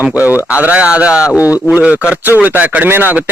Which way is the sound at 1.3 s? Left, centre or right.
Left.